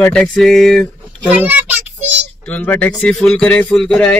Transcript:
Taxi, Tulba taxi, full करे, full करे.